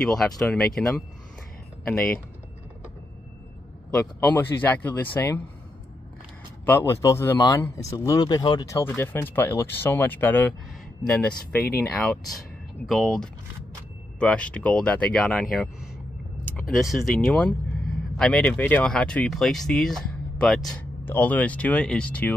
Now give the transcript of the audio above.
People have started making them, and they look almost exactly the same. But with both of them on, it's a little bit hard to tell the difference, but it looks so much better than this fading out gold, brushed gold that they got on here. This is the new one. I made a video on how to replace these, but all there is to it is to